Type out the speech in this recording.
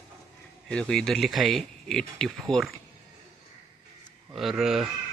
ये देखो, इधर लिखा है 84 और।